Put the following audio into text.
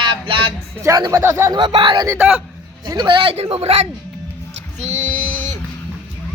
Vlogs. Si ano ba to? Si ano ba pangalan nito? Sino ba yung idol mo, Brad? Si.